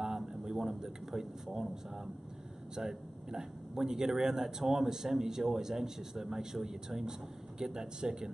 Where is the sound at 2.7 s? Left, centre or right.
Centre.